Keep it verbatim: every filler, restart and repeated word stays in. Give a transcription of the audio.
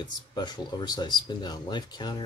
Special oversized spin down life counter.